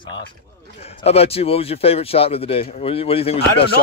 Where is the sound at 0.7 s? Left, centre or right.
Left.